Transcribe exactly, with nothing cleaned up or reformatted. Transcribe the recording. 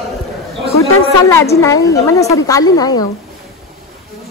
ଗୋଟେ ସରିଲା, ଆଜି ନାହିଁ, ମାନେ ସରି, କାଲି ନାହିଁ ଆଉ।